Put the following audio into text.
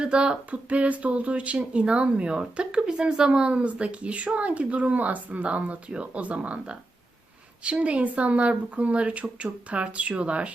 Da putperest olduğu için inanmıyor. Tıpkı bizim zamanımızdaki şu anki durumu aslında anlatıyor o zaman da. Şimdi insanlar bu konuları çok çok tartışıyorlar.